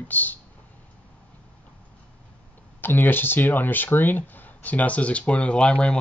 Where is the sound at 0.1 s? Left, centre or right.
Left.